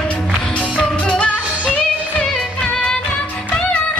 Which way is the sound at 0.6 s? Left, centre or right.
Left.